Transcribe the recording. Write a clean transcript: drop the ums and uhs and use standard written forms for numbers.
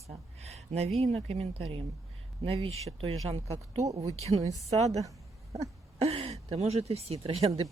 Навіяно коментарем. Навіщо той Жан Кокто викинув із сада? Та можете всі троянди.